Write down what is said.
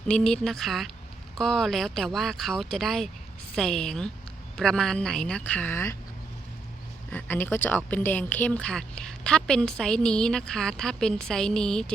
นิดๆนะคะ ก็แล้วแต่ว่าเขาจะได้แสงประมาณไหนนะคะ อันนี้ก็จะออกเป็นแดงเข้มค่ะ ถ้าเป็นไซส์นี้นะคะ ถ้าเป็นไซส์นี้